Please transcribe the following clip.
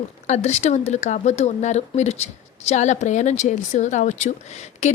అదృష్టవంతులు కాబోతూ ఉన్నారు. మీరు చాలా ప్రయాణం చేయాల్సి రావచ్చు.